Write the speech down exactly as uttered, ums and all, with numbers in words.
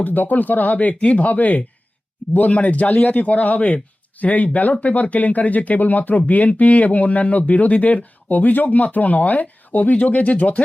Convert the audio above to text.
দখল করা হবে, কিভাবে মানে জালিয়াতি করা হবে, সেই ব্যালট পেপার কেলেঙ্কারি যে কেবলমাত্র বিএনপি এবং অন্যান্য বিরোধীদের অভিযোগ মাত্র নয়, অভিযোগে যে যথেষ্ট।